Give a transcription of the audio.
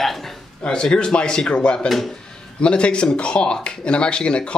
All right, so here's my secret weapon. I'm gonna take some caulk, and I'm actually gonna